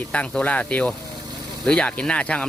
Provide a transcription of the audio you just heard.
ติดตั้งโซล่าร์เซลล์ หรืออยากเห็นหน้าช่าง